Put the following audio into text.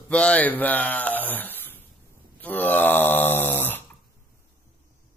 Päivää. Ah.